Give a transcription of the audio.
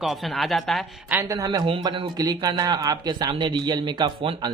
का ऑप्शन आ जाता है। एंड then हमें होम बटन को क्लिक करना है, आपके सामने Realme का फोन।